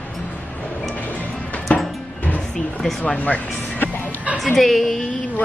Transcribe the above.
Let's see if this one works. Today